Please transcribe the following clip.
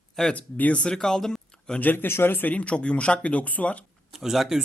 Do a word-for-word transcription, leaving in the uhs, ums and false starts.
Evet, bir ısırık aldım. Öncelikle şöyle söyleyeyim, çok yumuşak bir dokusu var. Özellikle